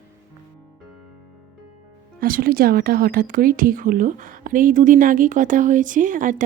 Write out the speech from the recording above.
আসলে যাওয়াটা হঠাৎ করেই ঠিক হলো, আর এই দুদিন আগেই কথা হয়েছে। আর।